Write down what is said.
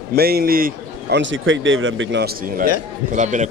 Mainly, honestly, Craig David and Big Narstie, like, because I've been a